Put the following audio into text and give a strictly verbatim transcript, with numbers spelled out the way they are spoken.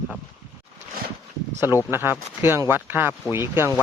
ครับ สรุปนะครับ เครื่องวัดค่าปุ๋ยเครื่องวัด